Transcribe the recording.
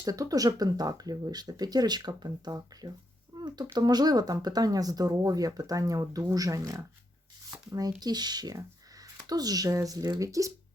Тут уже пентаклі вийшли, п'ятірочка пентаклів. Ну, тобто, можливо, там питання здоров'я, питання одужання. На які ще? Туз жезлів, якісь.